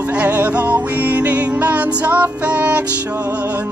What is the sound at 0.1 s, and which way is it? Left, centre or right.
Music, right.